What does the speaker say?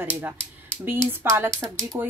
करेगा। बीन्स, पालक सब्जी कोई।